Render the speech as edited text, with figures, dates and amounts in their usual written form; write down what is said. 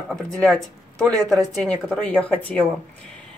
Определять, то ли это растение, которое я хотела.